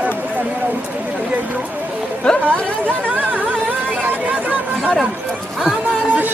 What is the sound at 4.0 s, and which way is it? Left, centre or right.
Chatter, right.